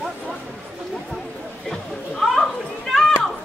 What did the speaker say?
Oh no!